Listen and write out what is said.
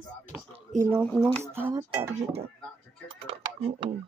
Y no, no está la tarjeta.